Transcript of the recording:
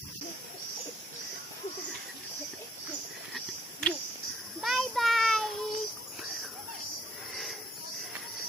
Bye bye.